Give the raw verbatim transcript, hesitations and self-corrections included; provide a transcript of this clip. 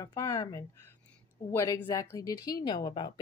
A farm, and what exactly did he know about